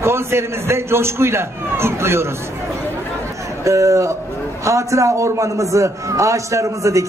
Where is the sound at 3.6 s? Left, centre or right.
Right.